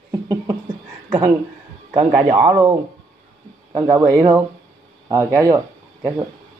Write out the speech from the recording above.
Cân cả giỏ luôn, cân cả bị luôn. Rồi kéo vô, kéo vô.